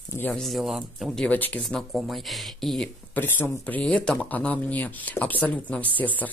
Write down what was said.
Я взяла у девочки знакомой. И при всем при этом она мне абсолютно все сорта.